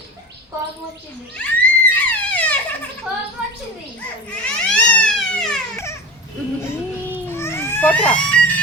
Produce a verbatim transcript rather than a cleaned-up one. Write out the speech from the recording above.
కోపం వచ్చింది, కోపం వచ్చింది. కొట్రా.